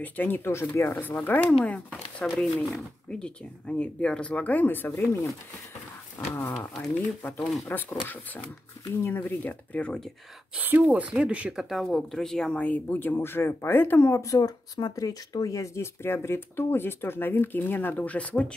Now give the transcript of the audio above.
То есть они тоже биоразлагаемые со временем. Видите, они биоразлагаемые со временем, они потом раскрошатся и не навредят природе. Все, следующий каталог, друзья мои, будем уже по этому обзор смотреть, что я здесь приобрету. Здесь тоже новинки, и мне надо уже сводчик.